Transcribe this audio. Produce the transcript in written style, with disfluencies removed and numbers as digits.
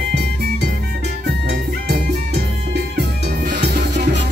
(no speech)